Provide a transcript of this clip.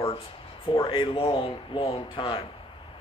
for a long, long time.